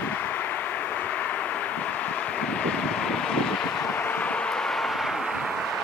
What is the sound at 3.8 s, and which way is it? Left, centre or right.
Vehicle, left.